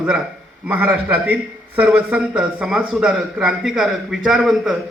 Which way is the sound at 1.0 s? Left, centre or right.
Right.